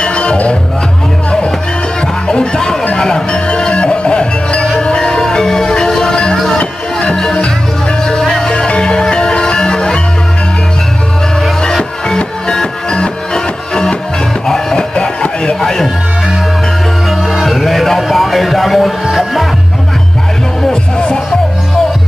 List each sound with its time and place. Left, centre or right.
0.0 s music: left
2.2 s music: left
6.3 s music: centre
6.6 s music: left
8.2 s music: centre
8.5 s music: left
11.6 s music: centre
15.6 s music: centre
17.3 s music: centre